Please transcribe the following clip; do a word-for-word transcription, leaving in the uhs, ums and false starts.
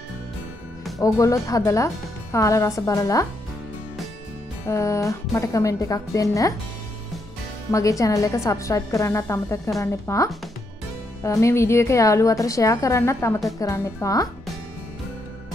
ඕගොල්ලොත් හදලා කාලා රස බලලා මට කමෙන්ට් එකක් දෙන්න. මගේ channel එක subscribe කරන්නත් අමතක කරන්න එපා. මේ වීඩියෝ එක යාළුවෝ අතර share කරන්නත් අමතක කරන්න එපා.